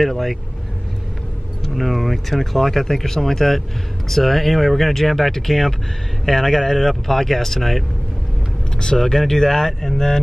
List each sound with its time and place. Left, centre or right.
0.0 s speech: centre
1.6 s speech: centre
8.7 s speech: centre